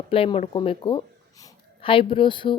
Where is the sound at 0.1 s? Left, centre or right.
Left.